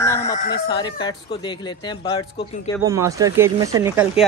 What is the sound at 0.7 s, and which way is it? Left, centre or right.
Speech, centre.